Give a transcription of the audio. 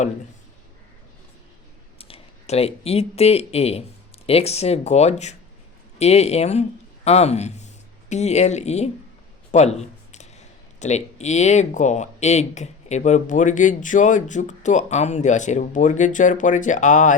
তাহলে ইতে এ, এক্স এ গজ, A M um, PLE পল। তাহলে এ গ এগ, এরপর বর্গের জ যুক্ত আম দেওয়া আছে। এরপর বর্গের জয়ের পরে যে আ।